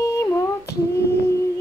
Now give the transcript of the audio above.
Mochi.